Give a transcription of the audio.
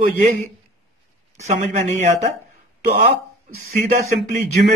ये समझ में नहीं आता तो आप सीधा सिंपली।